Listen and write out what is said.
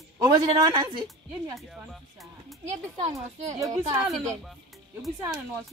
Wɔbɛsi dɛ na wanante. Yɛn nua ketewa no so saa. Yɛbisa no ɔsɛ ɛka accident. Yɛbisa no no ɔsɛ.